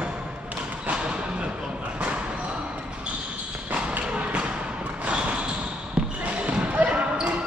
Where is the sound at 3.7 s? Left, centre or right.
Right.